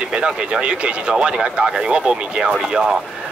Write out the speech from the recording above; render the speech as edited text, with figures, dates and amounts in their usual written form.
袂当摕钱，伊摕钱出来，我一定爱加起来，因为我无物件予你啊吼。